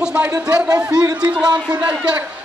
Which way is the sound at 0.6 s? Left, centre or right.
Right.